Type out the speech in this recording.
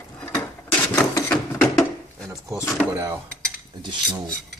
And of course we've got our additional